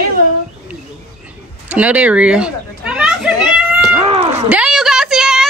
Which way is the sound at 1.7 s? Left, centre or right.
Centre.